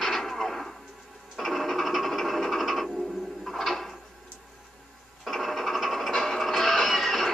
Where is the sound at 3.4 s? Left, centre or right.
Centre.